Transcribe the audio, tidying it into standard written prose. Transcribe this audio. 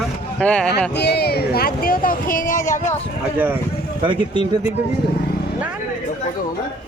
হ্যাঁ হ্যাঁ। ভাত দিয়েও তাও খেয়ে নেওয়া যাবে, অসুবিধা। আচ্ছা, তাহলে কি তিনটে তিনটে দিয়ে দেবে? না। কত হবে?